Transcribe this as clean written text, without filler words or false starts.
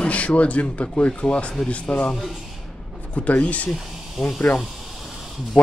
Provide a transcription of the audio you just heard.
Еще один такой классный ресторан в Кутаиси. Он прям